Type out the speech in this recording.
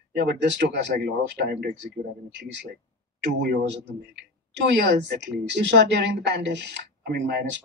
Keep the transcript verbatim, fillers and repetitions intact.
Yeah, but this took us like a lot of time to execute. I mean, at least like two years in the making. Two years. At least. You shot during the pandemic. I mean, minus.